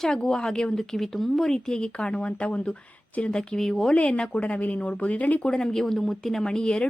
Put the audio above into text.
ಆಗುವ ಹಾಗೆ ಒಂದು ಕಿವಿ ತುಂಬ ರೀತಿಯಾಗಿ ಕಾಣುವಂಥ ಒಂದು ಚಿನ್ನದ ಕಿವಿ ಓಲೆಯನ್ನು ಕೂಡ ನಾವಿಲ್ಲಿ ನೋಡ್ಬೋದು. ಇದರಲ್ಲಿ ಕೂಡ ನಮಗೆ ಒಂದು ಮುತ್ತಿನ ಮಣಿ ಎರಡು.